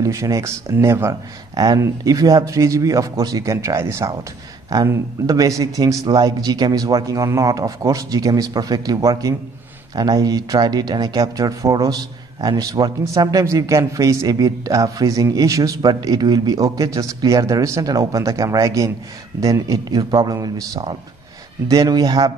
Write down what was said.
Illusion X never. And if you have 3 GB, of course you can try this out. And the basic things like Gcam is working or not, of course Gcam is perfectly working, and I tried it and I captured photos and it's working. Sometimes you can face a bit freezing issues, but it will be okay. Just clear the recent and open the camera again, then your problem will be solved. Then we have